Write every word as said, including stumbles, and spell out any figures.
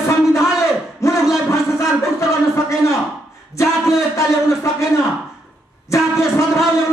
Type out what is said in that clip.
संविधानले मुलुकलाई भ्रष्टाचार मुक्त गर्न सकेन, जातीय एकता ल्याउन सकेन, जातीय सद्भाव ल्याउन।